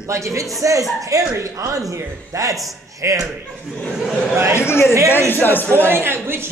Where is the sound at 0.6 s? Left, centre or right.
Right.